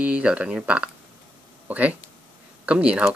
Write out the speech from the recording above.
就等於8，OK。咁然後。